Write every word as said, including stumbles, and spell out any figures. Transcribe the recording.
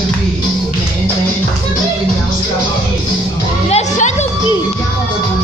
Не се топи!